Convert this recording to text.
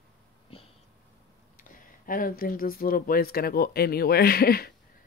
I don't think this little boy is gonna go anywhere.